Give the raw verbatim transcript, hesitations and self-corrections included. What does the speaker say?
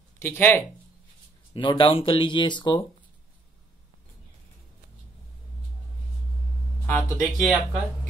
ठीक है, note down कर लीजिए इसको। हाँ, तो देखिए आपका।